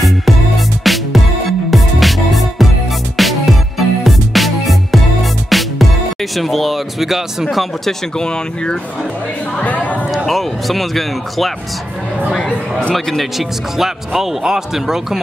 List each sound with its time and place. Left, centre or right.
0.8 s music: centre
6.3 s speech: centre
8.2 s speech: centre
9.6 s speech: left
10.1 s speech: centre
12.4 s speech: centre
12.9 s speech: centre